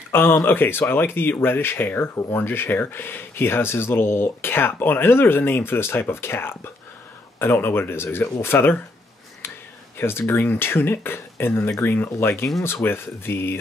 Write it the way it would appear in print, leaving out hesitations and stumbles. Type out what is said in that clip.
Okay, so I like the reddish hair, or orangish hair. He has his little cap on. I know there's a name for this type of cap. I don't know what it is. He's got a little feather. He has the green tunic and then the green leggings with the